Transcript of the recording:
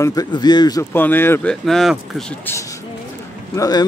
Trying to pick the views up on here a bit now because it's not there.